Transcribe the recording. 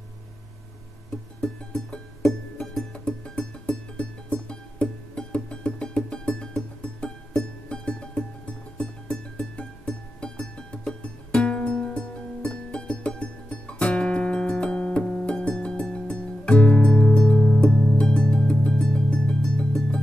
(no speech)